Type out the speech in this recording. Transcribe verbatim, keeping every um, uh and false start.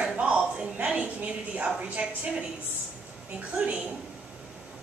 Involved in many community outreach activities, including